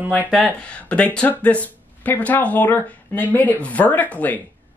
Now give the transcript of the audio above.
Like that. But they took this paper towel holder and they made it vertically.